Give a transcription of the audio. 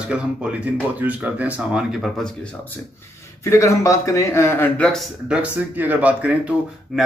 आजकल हम पॉलीथीन बहुत यूज करते हैं सामान के पर्पज के हिसाब से। फिर अगर हम बात करें ड्रग्स की अगर बात करें तो।